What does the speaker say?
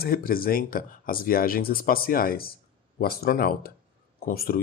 Representa as viagens espaciais, o astronauta. Construído.